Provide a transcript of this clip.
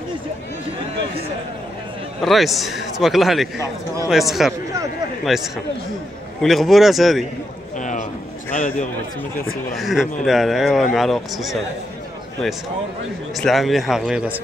الرئيس تبارك الله عليك، الله يسخر الله يسخر. ولي غبورات هذه. شحال هذه غبرت تما كتصور؟ لا لا ايوا مع الوقت وصافي. الله يسخر. سلعه مليحة غليظة.